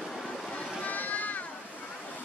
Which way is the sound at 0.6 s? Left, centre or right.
Left.